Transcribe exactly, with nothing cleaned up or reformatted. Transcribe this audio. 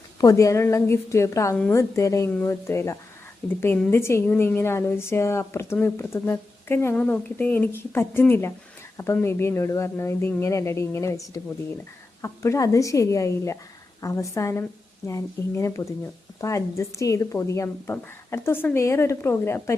പൊതിയാനുള്ള gift paper അങ്ങും എത്തുകയില്ല ഇങ്ങും എത്തുകയില്ല. ഇതിപ്പോൾ എന്ത് ചെയ്യുമെന്ന് ഇങ്ങനെ ആലോചിച്ച് അപ്പുറത്തുനിന്നും ഇപ്പുറത്തുനിന്നൊക്കെ ഞങ്ങൾ നോക്കിയിട്ട് എനിക്ക് പറ്റുന്നില്ല. അപ്പം മേബി എന്നോട് പറഞ്ഞു, ഇത് ഇങ്ങനെയല്ലടി, ഇങ്ങനെ വെച്ചിട്ട് പൊതിയുന്നു. അപ്പോഴും അത് ശരിയായില്ല. അവസാനം ഞാൻ ഇങ്ങനെ പൊതിഞ്ഞു. അപ്പോൾ അഡ്ജസ്റ്റ് ചെയ്ത് പൊതിയാം. അപ്പം അടുത്ത ദിവസം വേറൊരു പ്രോഗ്രാം.